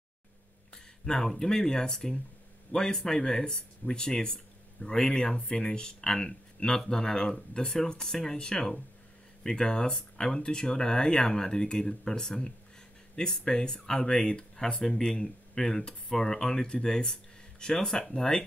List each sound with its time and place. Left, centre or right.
1.0 s speech: centre
14.8 s speech: centre